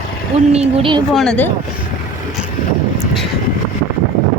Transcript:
ഉണ്ണിയും കൂടിയാണ് പോണത്.